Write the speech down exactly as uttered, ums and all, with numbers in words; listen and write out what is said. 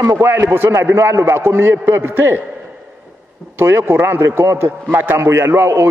Moko ya liboso na bino aloba akomi ye peuple te. Toye korendre compte makambo ya loi oyo.